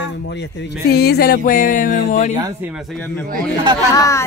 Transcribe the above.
De memoria este bicho. Sí, se lo puede ver de memoria. Sí, me sé yo en memoria.